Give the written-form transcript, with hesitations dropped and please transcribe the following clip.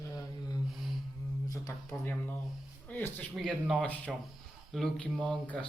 Że tak powiem, no, jesteśmy jednością. Luki Mąka.